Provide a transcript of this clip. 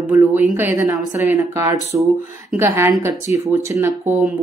డబ్బులు, ఇంకా ఏదైనా అవసరమైన కార్డ్స్, ఇంకా హ్యాండ్ కర్చీఫ్, చిన్న కోంబు.